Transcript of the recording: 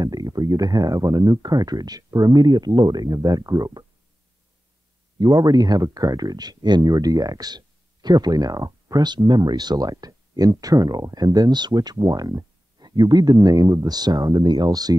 Handy for you to have on a new cartridge for immediate loading of that group. You already have a cartridge in your DX. Carefully now, press Memory Select, Internal, and then switch 1. You read the name of the sound in the LCD.